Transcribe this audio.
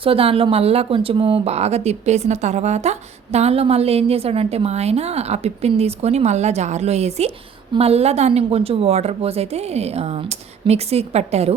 So దానిలో మళ్ళీ కొంచెము బాగా తిప్పేసిన తర్వాత దానిలో మళ్ళీ ఏం చేశాడంటే మా ఆయన ఆ పిప్పిని తీసుకొని మళ్ళీ జార్లో వేసి మళ్ళీ దాన్ని కొంచెం వాటర్ పోసి అయితే మిక్సీకి పట్టారు.